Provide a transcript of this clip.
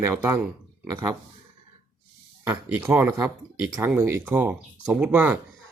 แนวตั้งนะครับ อ่ะอีกข้อนะครับ อีกครั้งหนึ่งอีกข้อ สมมุติว่า